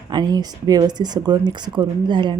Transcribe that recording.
आणि व्यवस्थित सगळं मिक्स करून झाल्यानंतर.